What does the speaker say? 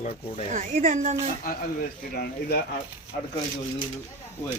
കൂടെ. ഇതെന്താന്ന്? അത് വേസ്റ്റിടാണ്. ഇത് അടുക്കളയ്ക്ക്.